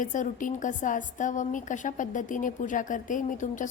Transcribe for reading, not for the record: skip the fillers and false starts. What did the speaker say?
Routine कसं असतं व मी कशा पद्धतीने पूजा करते मी तुमच्या.